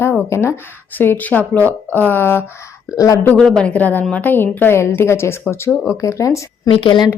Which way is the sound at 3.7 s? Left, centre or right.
Left.